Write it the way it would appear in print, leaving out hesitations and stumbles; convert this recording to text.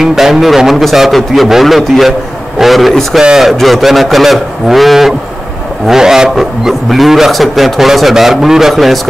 Time new Roman के साथ होती है, बोल्ड होती है। और इसका जो होता है ना कलर, वो आप ब्लू रख सकते हैं, थोड़ा सा डार्क ब्लू रख लें इसका।